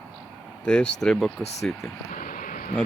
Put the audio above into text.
Теж треба косити. На